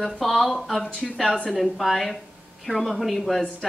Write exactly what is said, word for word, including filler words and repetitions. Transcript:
The fall of two thousand five, Carol Mahoney was